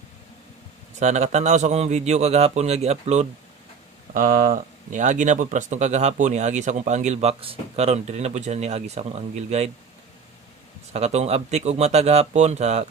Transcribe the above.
Sa nakatanaw sa akong video kagahapon nga gi-upload, niagi na pud prastong kagahapon, niagi sa akong pa-angle box. Karon diri na pud siya niagi sa akong angle guide. Sa katong abtik og mata gahapon sa.